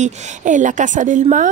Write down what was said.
È la Casa del Mare.